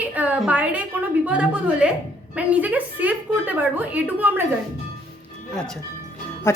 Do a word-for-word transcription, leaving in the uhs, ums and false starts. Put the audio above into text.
আহ, বাইরে কোনো বিপদ আপদ হলে মানে নিজেকে সেভ করতে পারবো, এটুকু আমরা জানি। আচ্ছা।